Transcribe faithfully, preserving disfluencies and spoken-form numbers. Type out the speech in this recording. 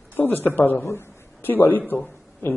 Todo este párrafo es igualito. En